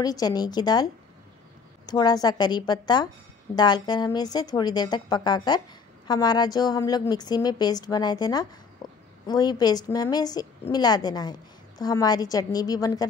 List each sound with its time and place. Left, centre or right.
0.0 s a woman's voice: centre
1.9 s a woman's voice: centre